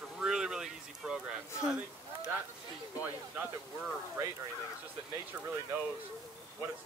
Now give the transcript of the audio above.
A really, really easy program. I think that speaks volumes, not that we're great or anything, it's just that nature really knows what it's